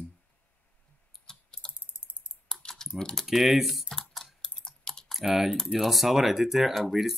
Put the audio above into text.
Uppercase. You all saw what I did there. I waited.